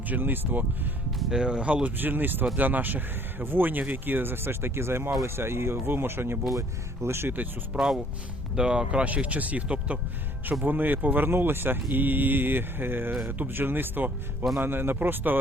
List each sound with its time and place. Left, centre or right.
0.1 s speech: right
1.3 s speech: centre; by 6.4 s right
6.6 s speech: right
7.7 s speech: centre
10.6 s speech: right